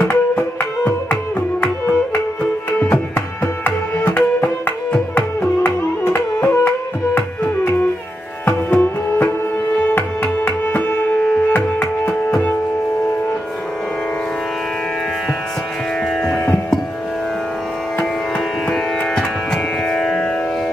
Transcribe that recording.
(no speech)